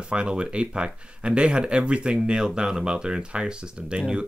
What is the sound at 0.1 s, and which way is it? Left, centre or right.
Speech, right.